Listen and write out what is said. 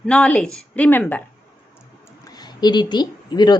Knowledge, remember. ಈ ರೀತಿ ವಿರೋಧ.